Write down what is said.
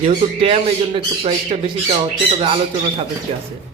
যেহেতু ট্যাম এই জন্য একটু প্রাইসটা বেশি চাওয়া হচ্ছে, তবে আলোচনা সাপেক্ষে আছে।